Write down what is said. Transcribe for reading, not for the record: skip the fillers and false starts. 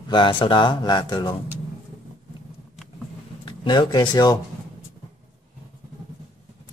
Và sau đó là tự luận. Nếu KCO.